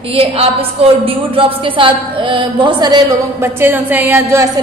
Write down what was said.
ये आप इसको ड्यू ड्रॉप्स के साथ, बहुत सारे लोगों, बच्चे जो हैं या जो ऐसे।